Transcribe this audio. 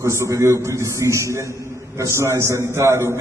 Questo periodo più difficile, personale sanitario,